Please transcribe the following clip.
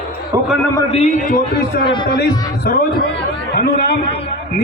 Token number D 34448 Saroj Hanuram.